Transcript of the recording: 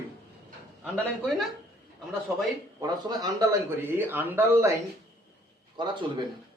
Underline করি না আমরা সবাই পড়ার সময় আন্ডারলাইন করি, এই আন্ডারলাইন করা চলবে না।